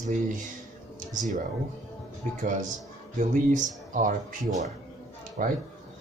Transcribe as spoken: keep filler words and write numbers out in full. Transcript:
Zero, because beliefs are pure, right?